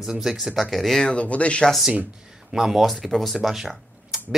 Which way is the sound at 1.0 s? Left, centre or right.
Left.